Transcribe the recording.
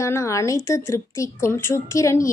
அனைத்து திருப்திக்கும் சுக்கிரன்.